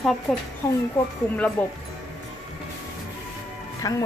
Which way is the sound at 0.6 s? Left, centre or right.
Centre.